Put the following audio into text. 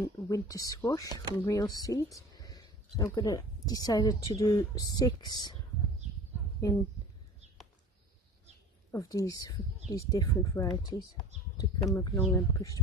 Winter squash from Real Seeds. So I'm gonna decided to do 6 in of these different varieties to come along and push.